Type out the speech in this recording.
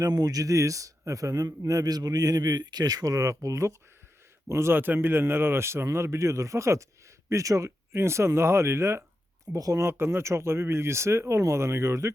Ne mucidiyiz efendim, ne biz bunu yeni bir keşif olarak bulduk. Bunu zaten bilenler, araştıranlar biliyordur. Fakat birçok insan da haliyle bu konu hakkında çok da bir bilgisi olmadığını gördük.